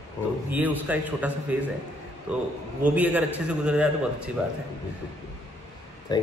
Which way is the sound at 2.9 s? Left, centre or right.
Centre.